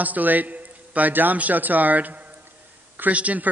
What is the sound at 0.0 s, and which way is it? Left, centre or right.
A man's voice, right.